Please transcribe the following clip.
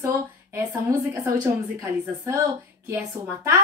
Essa música, essa última musicalização, que é Sou Matar.